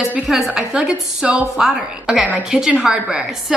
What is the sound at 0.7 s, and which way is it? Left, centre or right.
A woman's voice, centre.